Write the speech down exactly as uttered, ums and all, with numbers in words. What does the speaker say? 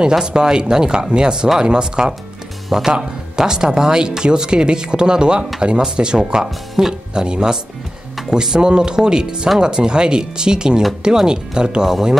に出す場合、何か目安はありますか？また出した場合気をつけるべきことなどはありますでしょうか？になります。ご質問の通り、さんがつに入り地域によってはになるとは思いま